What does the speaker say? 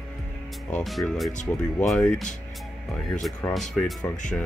All three lights will be white. Here's a crossfade function.